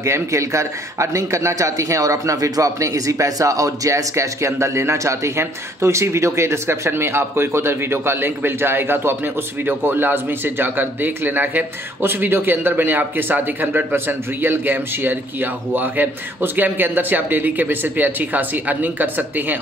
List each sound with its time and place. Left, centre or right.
0.0 s a man's voice: right